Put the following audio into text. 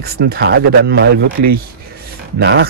Nächsten Tage dann mal wirklich nach.